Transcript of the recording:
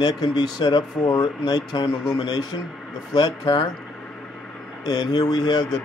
That can be set up for nighttime illumination, the Flatcar. And here we have the